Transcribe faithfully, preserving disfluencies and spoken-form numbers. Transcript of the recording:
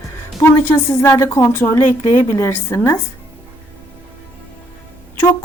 Bunun için sizler de kontrollü ekleyebilirsiniz. Çok